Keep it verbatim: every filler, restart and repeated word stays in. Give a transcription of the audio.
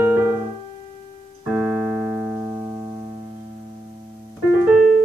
(no speech)